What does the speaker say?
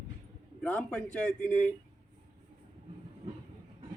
ग्रामपंचायतीने.